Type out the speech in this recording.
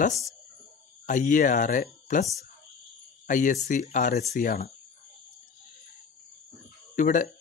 Plus IARA plus ISC RSC ആണ്. ഇവിടെ.